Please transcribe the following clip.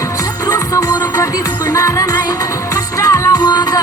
शत्रू समोर कधी झुकणार नाही, कष्टाला माग.